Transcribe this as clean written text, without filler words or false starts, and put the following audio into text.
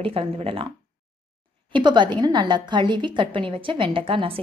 கலந்து விடலாம். இப்போ பார்த்தீங்கன்னா நல்லா கழுவி கட் பண்ணி வச்ச வெண்டைக்காய் நான்